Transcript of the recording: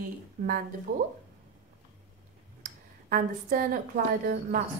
Mandible and the sternocleidomastoid.